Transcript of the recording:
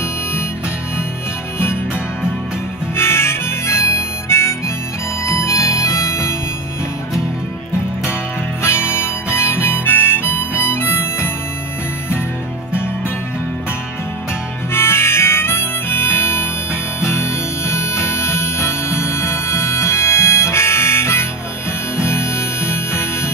(no speech)